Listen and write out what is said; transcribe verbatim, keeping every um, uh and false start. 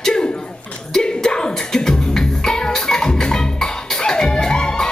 Two, get down.